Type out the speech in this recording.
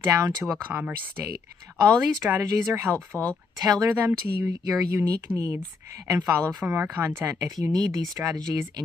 down to a calmer state. All these strategies are helpful. Tailor them to your unique needs and follow for more content if you need these strategies in